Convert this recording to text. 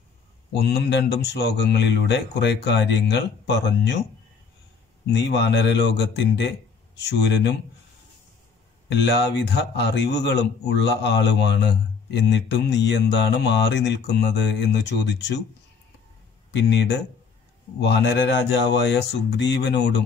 ഒന്നും രണ്ടും ശ്ലോകങ്ങളിലൂടെ കുറെ കാര്യങ്ങൾ പറഞ്ഞു. നീ വാനരലോകത്തിന്റെ ശൂരനും എല്ലാവിധ അറിവുകളും ഉള്ള ആളുമാണ്, എന്നിട്ടും നീ എന്താണ് മാറി നിൽക്കുന്നത് എന്ന് ചോദിച്ചു. പിന്നീട് വാനരരാജാവായ സുഗ്രീവനോടും